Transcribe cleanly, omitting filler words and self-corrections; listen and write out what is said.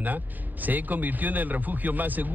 Se convirtió en el refugio más seguro.